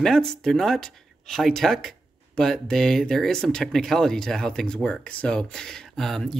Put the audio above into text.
Mats, they're not high tech, but there is some technicality to how things work. So